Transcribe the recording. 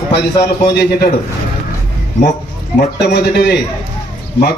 10 సార్లు ఫోన్ చేసింటాడు. మొట్టమొదటిది.